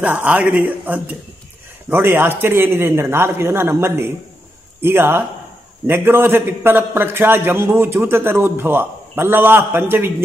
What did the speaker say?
ಆಗಲಿ ಅಂತ. ನೋಡಿ, ಆಶ್ಚರ್ಯ ಏನಿದೆ ಅಂದರೆ 4 ಜನ ನಮ್ಮಲ್ಲಿ ಈಗ ನೆಗ್ರೋಧ ಪಿಪ್ಪಲ ಪ್ರಕ್ಷ ಜಂಬೂ ಚೂತತರೋದ್ಭವ ಪಲ್ಲವಾ ಪಂಚವಿಜ್ಞ.